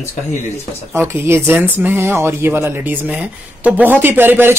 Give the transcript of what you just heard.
का है, ये लेडीज का सर। ओके, ये जेंट्स में है और ये वाला लेडीज में है। तो बहुत ही प्यारे प्यारे।